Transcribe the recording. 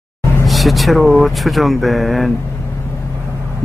시체로 추정된.